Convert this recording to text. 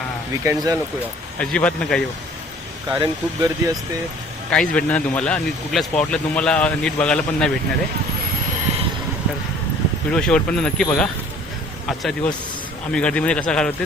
विकेंडला नको या. अजिबात नका येऊ. कारण खूप गर्दी असते. काहीच भेटणार नाही तुम्हाला आणि कुठल्या स्पॉटला तुम्हाला नीट बघायला पण नाही भेटणार आहे. तर व्हिडिओ शेवटपर्यंत नक्की बघा. आजचा दिवस आम्ही गर्दीमध्ये कसा घालवते.